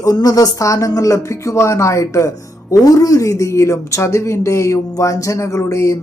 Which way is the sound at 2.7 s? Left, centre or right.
Left.